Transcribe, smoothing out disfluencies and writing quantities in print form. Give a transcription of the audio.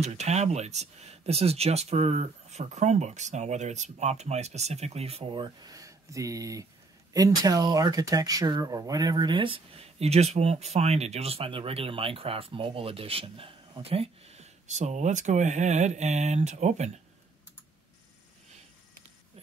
Or tablets. This is just for Chromebooks. Now, whether it's optimized specifically for the Intel architecture or whatever it is, you just won't find it. You'll just find the regular Minecraft Mobile Edition. Okay, so let's go ahead and open.